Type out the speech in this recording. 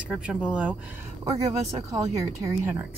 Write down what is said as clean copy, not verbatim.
Description below, or give us a call here at Terry Henricks.